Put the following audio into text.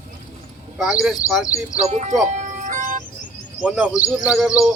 Congress party ప్రభుత్వం మొన్న హుజూర్ నగర్లో.